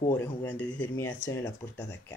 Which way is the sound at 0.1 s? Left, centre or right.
Centre.